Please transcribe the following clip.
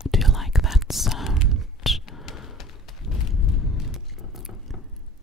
Do you like that sound?